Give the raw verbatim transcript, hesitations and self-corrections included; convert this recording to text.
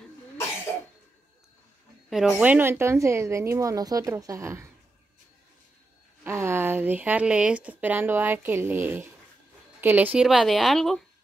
Pero bueno, entonces venimos nosotros a, a dejarle esto, esperando a que le, que le sirva de algo.